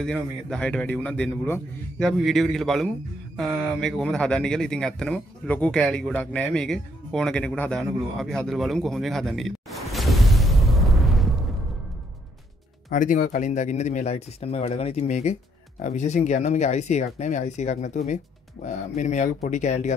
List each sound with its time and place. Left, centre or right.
0.0 s speech: centre
12.9 s speech: left